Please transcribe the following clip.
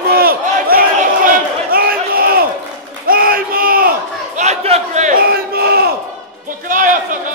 Ajmo! Ajmo! Ajde, bre! Ajmo! Do kraja sad!